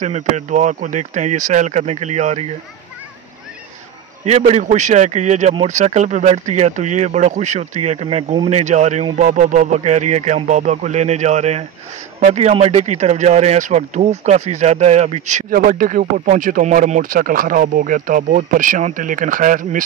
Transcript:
में फिर दुआ को देखते हैं, ये सैल करने के लिए आ रही है। ये बड़ी खुश है कि ये जब मोटरसाइकिल पे बैठती है तो ये बड़ा खुश होती है कि मैं घूमने जा रही हूँ। बाबा बाबा कह रही है कि हम बाबा को लेने जा रहे हैं। बाकी हम अड्डे की तरफ जा रहे हैं। इस वक्त धूप काफ़ी ज़्यादा है। अभी जब अड्डे के ऊपर पहुँचे तो हमारा मोटरसाइकिल ख़राब हो गया था, बहुत परेशान थे, लेकिन खैर।